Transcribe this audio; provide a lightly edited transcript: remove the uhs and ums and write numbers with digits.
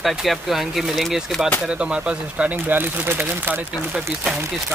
Type के आपको hanky मिलेंगे। इसकी बात करें तो हमारे पास स्टार्टिंग 42 रुपये दर्जन, 3.5 रुपये पीस का हैंकी।